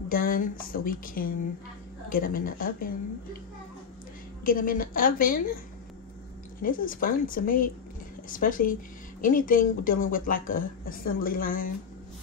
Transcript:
Done, so we can get them in the oven. Get them in the oven. And this is fun to make, especially anything dealing with like a assembly line.